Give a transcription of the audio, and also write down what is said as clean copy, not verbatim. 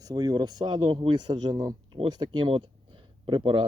Свою розсаду висаджену ось таким от препаратом.